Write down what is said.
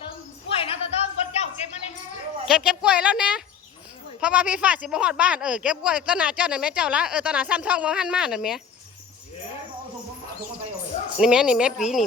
กล้วยนะตะเติ้งคนเจ้าเก็บมาเนี่ย เก็บกล้วยแล้วนะ เพราะว่าพี่ฟ้าสิบ่ฮอดบ้านเออเก็บกล้วยต้นหนาเจ้านั่นแม่เจ้าละเออต้นหนาซ้ำทองบ่หันมานั่นแม่ นี่แม่นี่แม่ปีนี่